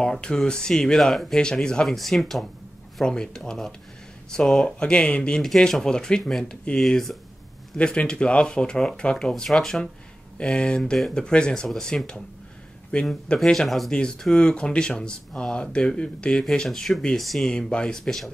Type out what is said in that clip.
To see whether patient is having symptom from it or not. So again, the indication for the treatment is left ventricular outflow tract obstruction and the presence of the symptom. When the patient has these two conditions, the patient should be seen by a specialist.